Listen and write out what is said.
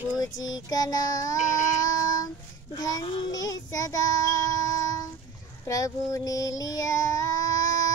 जी का नाम धन्य सदा, प्रभु ने लिया।